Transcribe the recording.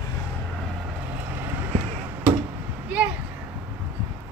Yes.